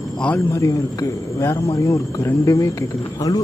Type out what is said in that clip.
ஆள் மாதிரியும் இருக்குது, வேறு மாதிரியும் இருக்குது, ரெண்டுமே கேட்குது.